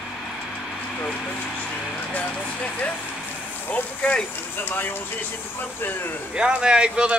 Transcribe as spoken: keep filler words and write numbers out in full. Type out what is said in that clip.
Ja, dat is gek, hè? Hoppakee. En dan laat je ons eerst in de kloten. Ja, nee, ik wilde.